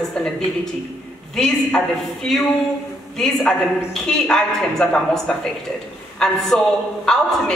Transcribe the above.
Sustainability. These are the key items that are most affected. And so ultimately,